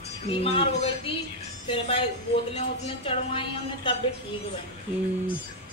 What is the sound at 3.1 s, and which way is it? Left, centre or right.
Speech, centre.